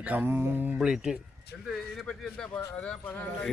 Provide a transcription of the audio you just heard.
Complete.